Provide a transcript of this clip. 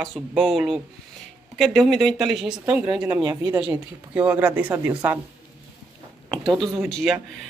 Faço bolo. Porque Deus me deu uma inteligência tão grande na minha vida, gente, porque eu agradeço a Deus, sabe? Todos os dias.